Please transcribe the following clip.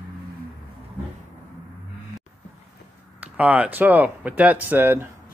Alright, so with that said,